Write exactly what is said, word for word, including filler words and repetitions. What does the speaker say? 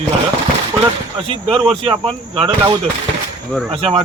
झाडं. परत अशी दरवर्षी आपण झाडं लावत असतो. बरोबर. अशा.